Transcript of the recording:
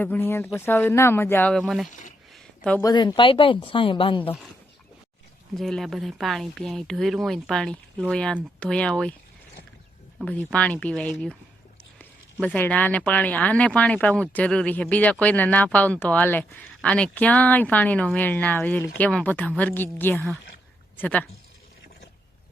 ભણીએ તો પછી હવે ના મજા આવે મને. તો બધાને પાઈ પાઈ ને સાંયે બાંધ દઉં. જેલે બધા પાણી પીયા, ઢોર્યું હોય ને પાણી લોયા ને ધોયા હોય, બધી પાણી પીવા આવ્યું. બસ આને પાણી પાવું જ જરૂરી છે, બીજા કોઈને ના પાવું તો હાલે. આને ક્યાંય પાણીનો મેળ ના આવે. એટલે કેમાં બધા વર્ગી જ ગયા. હા, જતા.